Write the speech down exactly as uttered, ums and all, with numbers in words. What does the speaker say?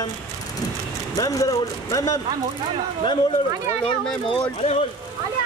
Ma'am जरा hold ma'am ma'am ma'am hold hold hold ma'am hold. अरे hold.